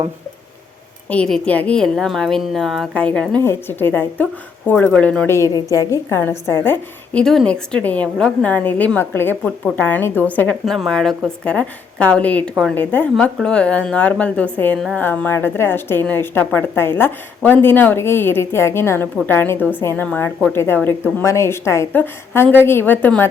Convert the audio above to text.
ಈ ರೀತಿಯಾಗಿ ಎಲ್ಲ ಮಾವಿನ ಕಾಯಿಗಳನ್ನು ಹೆಚ್ಚಿಟ್ಟಿದ್ದಾಯಿತು. ಹೋಳುಗಳು ನೋಡಿ ಈ ರೀತಿಯಾಗಿ ಕಾಣಿಸ್ತಾ ಇದೆ. ಇದು ನೆಕ್ಸ್ಟ್ ಡೇಯ ವ್ಲಾಗ್. ನಾನಿಲ್ಲಿ ಮಕ್ಕಳಿಗೆ ಪುಟಾಣಿ ದೋಸೆಗಳನ್ನ ಮಾಡೋಕ್ಕೋಸ್ಕರ ಕಾವಲಿ ಇಟ್ಕೊಂಡಿದ್ದೆ. ಮಕ್ಕಳು ನಾರ್ಮಲ್ ದೋಸೆಯನ್ನು ಮಾಡಿದ್ರೆ ಅಷ್ಟೇನು ಇಷ್ಟಪಡ್ತಾ ಇಲ್ಲ. ಒಂದಿನ ಅವರಿಗೆ ಈ ರೀತಿಯಾಗಿ ನಾನು ಪುಟಾಣಿ ದೋಸೆಯನ್ನು ಮಾಡಿಕೊಟ್ಟಿದ್ದೆ, ಅವ್ರಿಗೆ ತುಂಬಾ ಇಷ್ಟ ಆಯಿತು. ಹಾಗಾಗಿ ಇವತ್ತು.